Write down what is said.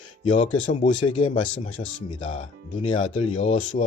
여호와께서 모세에게 말씀하셨습니다. 눈의 아들 여호수아.